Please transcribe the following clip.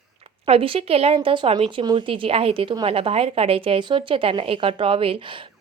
अभिषेक केल्यानंतर स्वामींची मूर्ती जी आहे ते तुम्हाला बाहेर काढायची आहे. स्वच्छ त्यांना एका टॉवेल.